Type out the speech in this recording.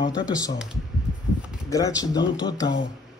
Tá, pessoal? Gratidão total.